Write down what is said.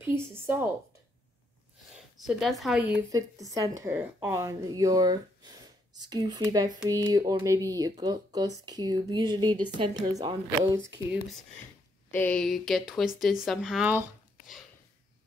Piece is solved. So that's how you fix the center on your Skewb 3x3 or maybe a ghost cube. Usually the centers on those cubes, they get twisted somehow.